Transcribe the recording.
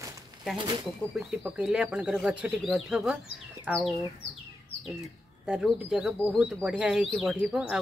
କାହିଁକି କୋକୋପିଟ୍ଟି ପକାଇଲେ ଆପଣଙ୍କର ଗଛଟି ଗ୍ରୋଥ୍ ହେବ ଆଉ ତା ରୁଟ୍ ଯାକ ବହୁତ ବଢ଼ିଆ ହେଇକି ବଢ଼ିବ। ଆଉ।